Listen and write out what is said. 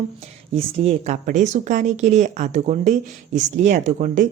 ഇസ്ലിയെ കപ്പടെ സുഖാനെ K ലിയെ അതുകൊണ്ട്, ഇസ്ലിയെ അതുകൊണ്ട്.